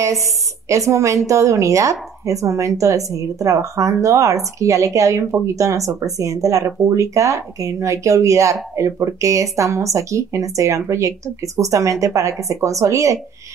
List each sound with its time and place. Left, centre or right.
0.0 s speech: right